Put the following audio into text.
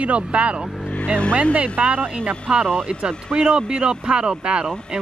Beetle battle. And when they battle in a puddle, it's a Tweedle Beetle paddle battle. And